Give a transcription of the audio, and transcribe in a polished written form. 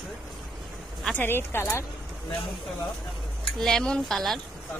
আচ্ছা, red colour, lemon colour.